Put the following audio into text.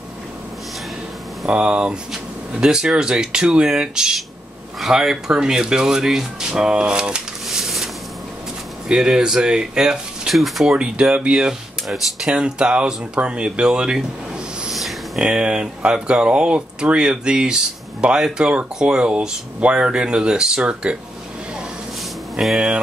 This here is a 2-inch high permeability. It is a F240W. It's 10,000 permeability. And I've got all three of these bifilar coils wired into this circuit. And